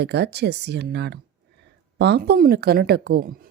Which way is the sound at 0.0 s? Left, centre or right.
Right.